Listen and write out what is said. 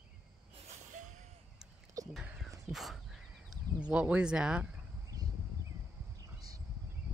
What was that?